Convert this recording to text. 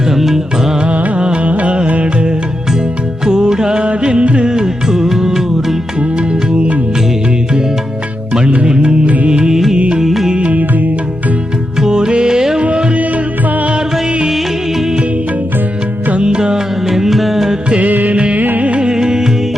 பாட கூடாதென்று கூறும் பூவும் ஏது மண்ணின் மீது? ஒரே ஒரு பார்வை தந்தால் என்ன தேனே?